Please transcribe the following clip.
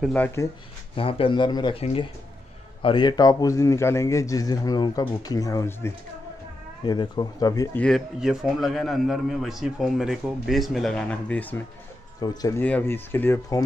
फिर ला के यहाँ पे अंदर में रखेंगे और ये टॉप उस दिन निकालेंगे जिस दिन हम लोगों का बुकिंग है उस दिन। ये देखो, तो अभी ये फोम लगा है ना अंदर में, वैसी फोम मेरे को बेस में लगाना है, बेस में। तो चलिए अभी इसके लिए फोम।